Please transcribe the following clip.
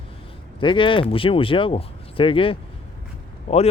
되게 무시무시하고 되게 어려.